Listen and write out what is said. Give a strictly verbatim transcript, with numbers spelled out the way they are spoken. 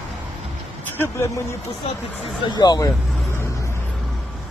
Де, блядь, мені писати ці заяви?